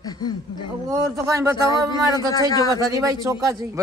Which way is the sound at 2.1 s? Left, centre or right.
Centre.